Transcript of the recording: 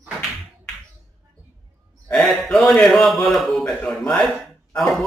Petrônio errou uma bola boa, Petrônio, mas arrumou.